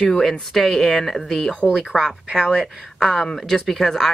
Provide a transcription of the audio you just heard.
And stay in the Holy Crop palette, just because I